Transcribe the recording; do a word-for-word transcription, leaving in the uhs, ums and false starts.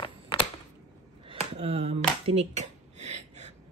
Um, tinik.